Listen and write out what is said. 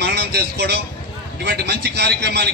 మననం చేసుకోవడం, ఇటువంటి మంచి కార్యక్రమానికి.